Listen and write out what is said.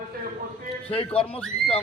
সেই কর্মসূচিতে।